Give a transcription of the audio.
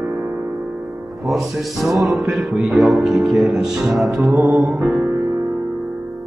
Forse solo per quegli occhi che hai lasciato.